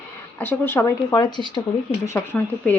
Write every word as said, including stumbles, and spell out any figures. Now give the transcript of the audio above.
আশা করি সবাইকে করার চেষ্টা করি, কিন্তু সবসময় তো পেরে।